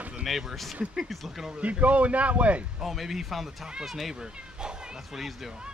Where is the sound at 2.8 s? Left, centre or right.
Centre.